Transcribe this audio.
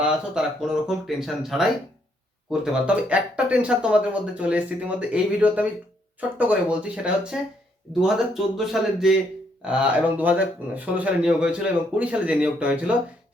আছো তারা কোনো রকম টেনশন ছাড়াই করতে পারো। তবে একটা টেনশন তোমাদের মধ্যে চলে এসেছে ইতিমধ্যে, এই ভিডিওতে আমি ছোট্ট করে বলছি, সেটা হচ্ছে 2014 সালের যে এবং 2016 সালে নিয়োগ হয়েছিল এবং 20 সালে যে নিয়োগটা হয়েছিল,